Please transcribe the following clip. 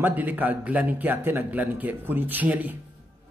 Ma deli ka dilanni kɛ, a tɛna dilanni kɛ fo ni tiɲɛli.